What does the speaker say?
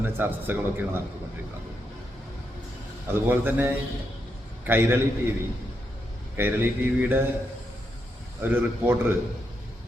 ചർച്ചകളൊക്കെയാണ് നടത്തിക്കൊണ്ടിരിക്കുന്നത്. അതുപോലെ തന്നെ കൈരളി ടിവിയുടെ ഒരു റിപ്പോർട്ടർ.